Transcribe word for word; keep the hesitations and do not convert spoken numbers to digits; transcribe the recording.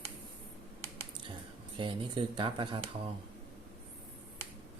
โอเค นี่คือกราฟราคาทอง